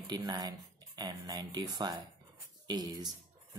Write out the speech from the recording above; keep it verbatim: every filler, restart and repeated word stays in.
Ninety-nine and ninety-five is.